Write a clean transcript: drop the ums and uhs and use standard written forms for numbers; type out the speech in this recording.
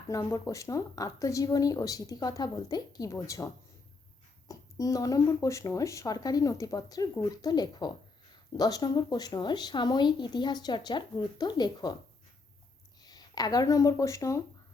8 নম্বর প্রশ্ন, আত্মজীবনী ও স্মৃতিকথা বলতে কী বোঝো? 9 নম্বর প্রশ্ন, সরকারি নথিপত্রের গুরুত্ব লেখো। 10 নম্বর প্রশ্ন, সাময়িক ইতিহাস চর্চার গুরুত্ব লেখো। 11 নম্বর প্রশ্ন,